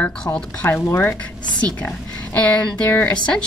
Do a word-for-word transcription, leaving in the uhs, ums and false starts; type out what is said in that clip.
Called pyloric ceca, and they're essentially